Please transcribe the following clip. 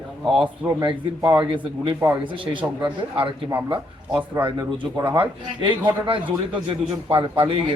অস্ত্র ম্যাগজিন পাওয়া গেছে, গুলি পাওয়া গেছে, সেই সংক্রান্তে আরেকটি মামলা অস্ত্র আইনে রুজু করা হয়। এই ঘটনায় জড়িত যে দুজন পালিয়ে গেছে।